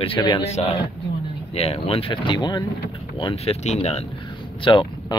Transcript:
It's gonna be on the side. Not doing anything. Yeah, 151, 150 none. So,